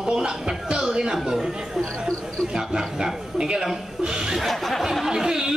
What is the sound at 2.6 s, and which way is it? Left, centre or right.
Speech, centre.